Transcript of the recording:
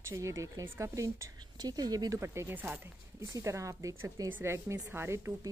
अच्छा, ये देख लें इसका प्रिंट, ठीक है, ये भी दुपट्टे के साथ है। इसी तरह आप देख सकते हैं इस रैक में सारे टू।